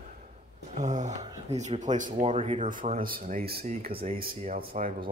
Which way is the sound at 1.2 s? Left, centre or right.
Centre.